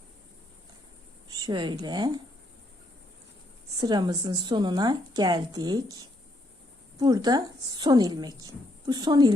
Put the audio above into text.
Şöyle sıramızın sonuna geldik. Burada son ilmek. Bu son ilmek.